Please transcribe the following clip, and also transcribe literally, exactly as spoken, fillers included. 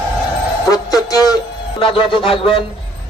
প্রত্যেকটি রথে থাকবেন।